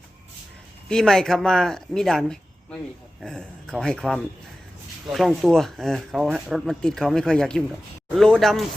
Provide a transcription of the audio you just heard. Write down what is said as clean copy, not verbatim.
ปีใหม่ขับมามีด่านไหม ไม่มีครับ เออเขาให้ความคล่องตัวเออเขารถมันติดเขาไม่ค่อยอยากยุ่งหรอกโลดำ